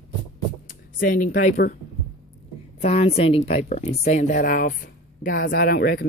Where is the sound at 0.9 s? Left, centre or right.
Left.